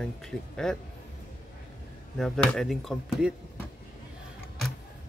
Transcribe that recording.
And click add. Now after adding complete.